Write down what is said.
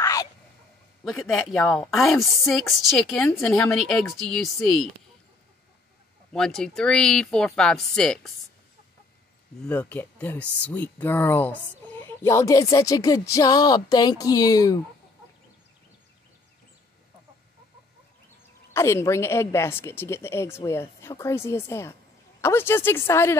God. Look at that, y'all. I have 6 chickens, and how many eggs do you see? 1, 2, 3, 4, 5, 6. Look at those sweet girls. Y'all did such a good job. Thank you. I didn't bring an egg basket to get the eggs with. How crazy is that? I was just excited.